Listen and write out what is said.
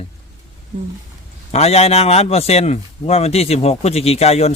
หายายนางล้านเปอร์เซ็นต์งวดวันที่ 16 พฤศจิกายน